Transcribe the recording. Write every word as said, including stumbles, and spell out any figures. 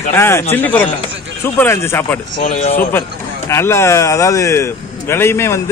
Chilli parotta சூப்பராக இருந்துச்சு சாப்பாடு, சூப்பர். நல்லா, அதாவது விலையுமே வந்து.